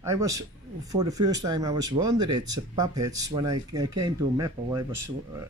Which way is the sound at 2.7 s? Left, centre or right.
Centre.